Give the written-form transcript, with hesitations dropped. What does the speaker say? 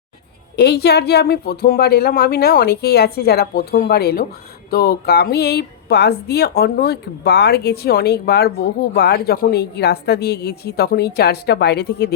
এই চার্চে আমি প্রথমবার এলাম, আমি না অনেকেই আছে যারা প্রথমবার এলো। তো আমি এই পাশ দিয়ে অনেকবার গেছি, অনেকবার, বহুবার যখন এই রাস্তা দিয়ে গেছি তখন এই চার্চটা বাইরে থেকে।